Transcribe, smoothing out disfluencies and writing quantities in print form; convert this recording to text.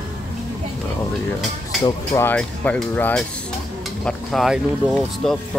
All the stir fry, fried rice, pad thai noodle, stir.